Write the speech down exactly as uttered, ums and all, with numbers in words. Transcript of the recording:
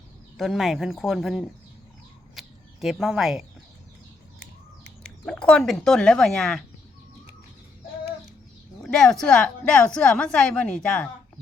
ต้นไม้เพิ่นโคนเพิ่น เก็บมาไว้ มันโคนเป็นต้นเลยบ่ยา ได้เอาเสื้อได้เอาเสื้อมาใส่บ่นี่จ้า